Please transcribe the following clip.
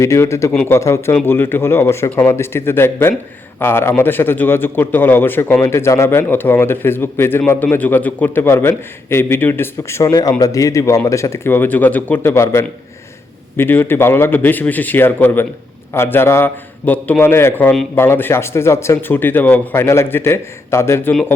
ভিডিওটিতে কোনো কথা উচ্চারণ ভুল হলে অবশ্যই ক্ষমা দৃষ্টিতে দেখবেন। আর আমাদের সাথে যোগাযোগ করতে হলে অবশ্যই কমেন্টে জানাবেন অথবা আমাদের ফেসবুক পেজের মাধ্যমে যোগাযোগ করতে পারবেন। এই ভিডিও ডিসক্রিপশনে আমরা দিয়ে দিব আমাদের সাথে কীভাবে যোগাযোগ করতে পারবেন। ভিডিওটি ভালো লাগলে বেশি বেশি শেয়ার করবেন। আর যারা বর্তমানে এখন বাংলাদেশে আসতে যাচ্ছেন ছুটিতে বা ফাইনাল এক্সিটে, তাদের জন্য।